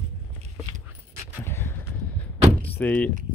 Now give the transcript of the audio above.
It's the